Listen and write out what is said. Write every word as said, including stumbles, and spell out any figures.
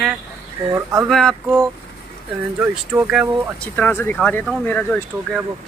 और अब मैं आपको जो स्टॉक है वो अच्छी तरह से दिखा देता हूँ। मेरा जो स्टॉक है वो।